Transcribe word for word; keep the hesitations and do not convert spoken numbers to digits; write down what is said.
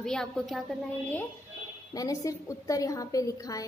अभी आपको क्या करना है, ये मैंने सिर्फ उत्तर यहाँ पे लिखा है।